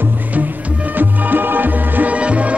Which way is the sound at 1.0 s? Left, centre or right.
Right.